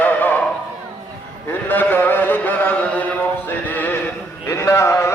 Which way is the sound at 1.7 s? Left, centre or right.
Left.